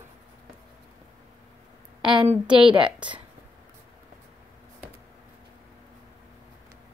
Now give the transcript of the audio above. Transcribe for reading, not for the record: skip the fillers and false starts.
And date it.